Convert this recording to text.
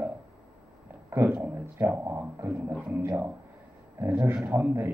各种的教啊，各种的宗教，这是他们的。